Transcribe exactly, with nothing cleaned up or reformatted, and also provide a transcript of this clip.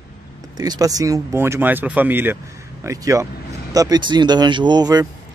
Tem um espacinho bom demais pra família. Aqui, ó, tapetezinho da Range Rover.